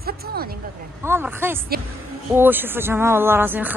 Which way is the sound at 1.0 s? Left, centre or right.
Centre.